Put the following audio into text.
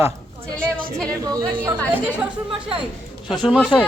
ছেলে এবং ছেলের বউকে নিয়ে পাশে। শ্বশুর মশাই। শ্বশুর মশাই।